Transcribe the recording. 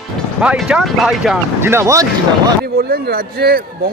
ভাইজান ভাইজান। জিন্দাবাদ জিন্দাবাদ। আপনি বললেন রাজ্যে।